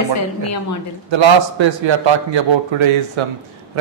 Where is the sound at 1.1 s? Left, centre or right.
Right.